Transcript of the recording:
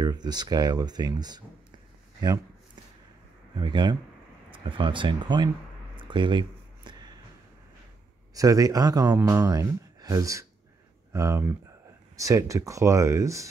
Of the scale of things. Yep. There we go. A 5-cent coin, clearly. So the Argyle mine has set to close.